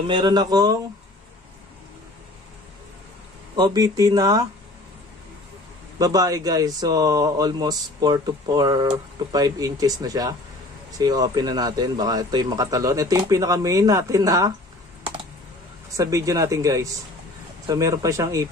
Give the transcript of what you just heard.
Meron akong OBT na babae guys. So almost 4 to 4 to 5 inches na siya. So open na natin, baka ito yung makatalon. Ito yung pinaka main natin na sa video natin guys. So meron pa siyang.